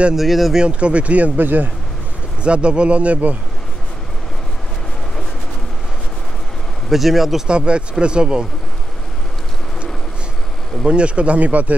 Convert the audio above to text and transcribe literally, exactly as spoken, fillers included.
Jeden, jeden wyjątkowy klient będzie zadowolony, bo będzie miał dostawę ekspresową, bo nie szkoda mi baterii.